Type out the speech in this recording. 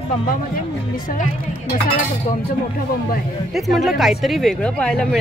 बंबामध्ये मिसळ मसाला करतो. आमचा मोठा बंब आहे. तेच म्हटलं, काहीतरी वेगळं पाहायला मिळेल.